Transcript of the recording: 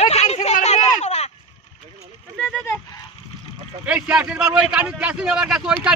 এই শেষের বার ওই কানি গ্যাসিং আবার গেছে ওই।